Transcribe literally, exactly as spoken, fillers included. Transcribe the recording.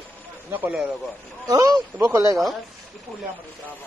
Minha colega agora. Hã? Bom colega, hã? E problema de trabalho.